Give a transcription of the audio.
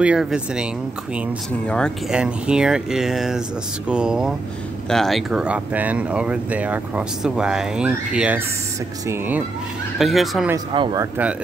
We are visiting Queens, New York, and here is a school that I grew up in over there across the way, PS 16. But here's some nice artwork that